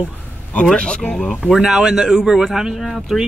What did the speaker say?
I'll touch a skull though. We're now in the Uber. What time is it now? 3?